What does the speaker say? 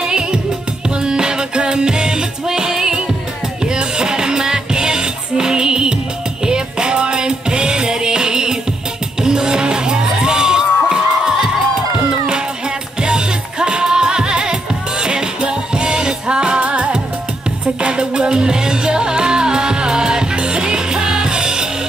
Will never come in between. You're part of my entity, here for infinity. When the world has dealt its cards, when the world has dealt its cards, if the hand is hard, together we'll mend your heart. Because.